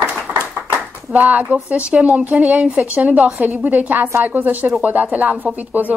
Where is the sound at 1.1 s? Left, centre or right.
Right.